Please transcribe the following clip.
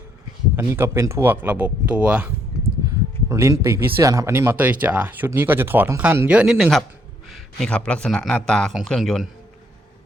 อันนี้ก็เป็นพวกระบบตัว ลิ้นปีกผีเสื้อนะครับ อันนี้มอเตอร์ HR ชุดนี้ก็จะถอดค่อนข้างเยอะนิดนึงครับ นี่ครับลักษณะหน้าตาของเครื่องยนต์